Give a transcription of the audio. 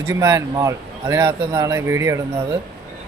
BurJuman mall, അതിനകത്തു നിന്നാണ് video ഇടുന്നത്.